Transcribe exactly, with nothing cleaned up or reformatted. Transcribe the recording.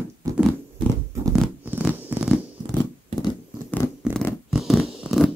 (no speech)